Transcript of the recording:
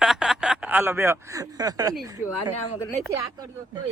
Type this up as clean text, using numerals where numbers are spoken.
હાલો બે. ભૂલી ગયો આને આમ નથી આકડ્યો તોય.